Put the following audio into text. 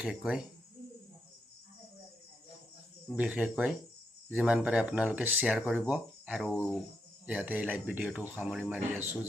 বিশেষকৈ যিমান পাৰে আপোনালোকে শ্বেয়াৰ কৰিব আৰু ইয়াতে লাইভ ভিডিঅ'টো সামৰণি মাৰি আছোঁ।